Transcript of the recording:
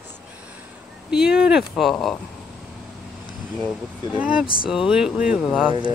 Beautiful. Yeah, look at him. Absolutely love.